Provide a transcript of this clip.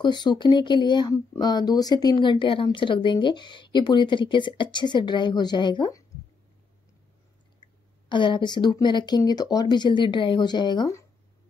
को सूखने के लिए हम 2 से 3 घंटे आराम से रख देंगे। ये पूरी तरीके से अच्छे से ड्राई हो जाएगा। अगर आप इसे धूप में रखेंगे तो और भी जल्दी ड्राई हो जाएगा।